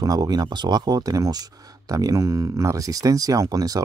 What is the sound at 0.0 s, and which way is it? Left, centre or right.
Speech, right.